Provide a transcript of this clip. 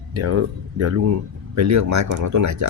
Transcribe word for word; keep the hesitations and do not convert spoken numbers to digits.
เดี๋ยวเดี๋ยวลุงไปเลือกไม้ก่อนว่าต้นไหนจะ